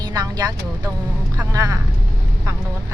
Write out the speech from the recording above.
มีนางยักษ์อยู่ตรงข้างหน้า ฝั่งโน้นค่ะ